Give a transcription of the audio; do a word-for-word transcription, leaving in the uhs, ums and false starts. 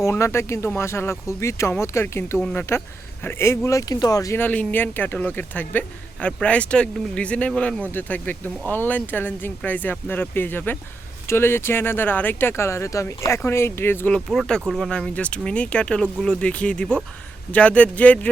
ওড়নাটা কিন্তু মাশাআল্লাহ খুবই চমৎকার কিন্তু ওড়নাটা। আর এইগুলো কিন্তু অরিজিনাল ইন্ডিয়ান ক্যাটালগের থাকবে। আর প্রাইসটা একদম রিজনেবলের মধ্যে থাকবে, একদম অনলাইন চ্যালেঞ্জিং প্রাইসে আপনারা পেয়ে যাবেন। চলে যাচ্ছে এনাদার আরেকটা কালারে। তো আমি এখন এই ড্রেসগুলো পুরোটা খুলবো না, আমি জাস্ট মিনি ক্যাটালগুলো দেখিয়ে দিব। যাদের যে।